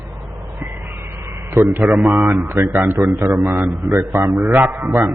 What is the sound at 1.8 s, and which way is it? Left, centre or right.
Speech, centre.